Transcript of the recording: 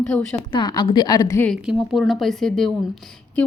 ठेवू शकता, अगदी अर्धे किंवा पूर्ण पैसे देऊन. किंवा.